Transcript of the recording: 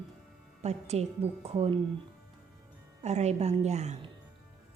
ปัจเจกบุคคล อะไรบางอย่าง